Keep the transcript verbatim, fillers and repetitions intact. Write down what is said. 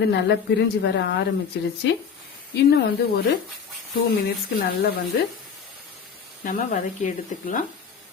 நல்லா பிரிஞ்சு வர ஆரம்பிச்சிடுச்சு. இன்னும் வந்து ஒரு டூ மினிட்ஸ்க்கு நல்லா வந்து நம்ம வதக்கி எடுத்துக்கலாம்.